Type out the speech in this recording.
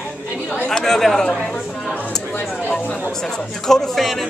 I know that what's that song? Dakota Fanning.